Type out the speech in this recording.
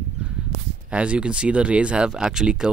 As you can see, the rays have actually